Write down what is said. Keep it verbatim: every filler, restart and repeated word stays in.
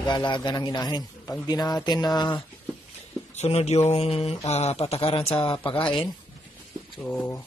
Pag-aalaga ng inahin. Pag di natin na sunod yung uh, patakaran sa pagkain, so.